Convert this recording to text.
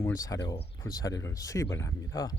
사료, 풀사료를 수입을 합니다.